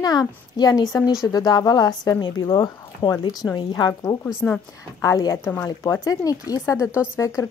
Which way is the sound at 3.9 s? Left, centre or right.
Left.